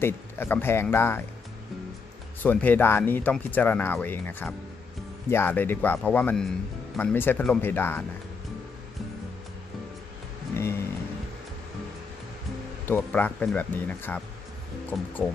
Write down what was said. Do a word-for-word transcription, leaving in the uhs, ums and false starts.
ติดกำแพงได้ ส่วนเพดานนี้ต้องพิจารณาเอาเองนะครับ อย่าเลยดีกว่า เพราะว่ามันมันไม่ใช่พัดลมเพดานนะ นี่ ตัวปลั๊กเป็นแบบนี้นะครับ กลมๆ